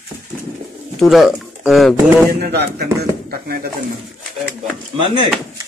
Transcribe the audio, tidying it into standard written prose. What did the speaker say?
Tura, gumo. Mane.